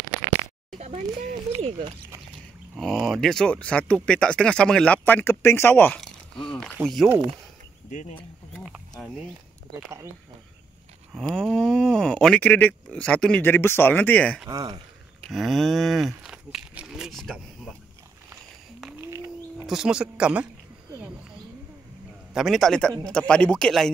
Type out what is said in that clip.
Kat bandar boleh ke? Oh, dia so satu petak setengah sama dengan 8 keping sawah. Oh yo. Dia ni apa semua? Ha, ni petak ni. Ha. Oh, ni kira dia satu ni jadi besar lah nanti eh. Ha. Ha. Ni sekam, nampak. Tu semua sekam eh. Tapi ni tak boleh tak padi bukit lain.